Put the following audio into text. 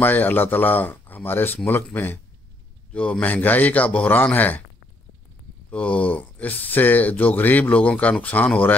अल्लाह ताला हमारे इस मुल्क में जो महंगाई का बहरान है, तो इससे जो गरीब लोगों का नुकसान हो रहा है।